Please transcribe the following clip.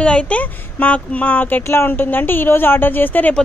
అయితే మాకు ఎట్లా ఉంటుందంటే ఈరోజు ఆర్డర్ చేస్తే రేపు.